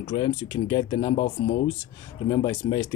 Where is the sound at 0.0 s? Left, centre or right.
Centre.